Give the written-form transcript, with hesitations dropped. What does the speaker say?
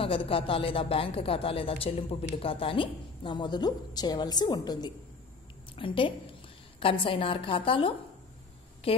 నగదు ఖాతా లేదా బ్యాంకు ఖాతా లేదా చెల్లింపు బిల్లు ఖాతా అని నమోదులు చేయవలసి ఉంటుంది. అంటే కన్సైనార్ ఖాతాలో.